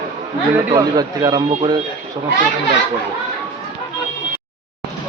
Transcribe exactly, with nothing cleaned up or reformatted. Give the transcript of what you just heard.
বিভিন্ন trolley bag থেকে আরম্ভ করে সমস্ত রকম ব্যাগ পাবে।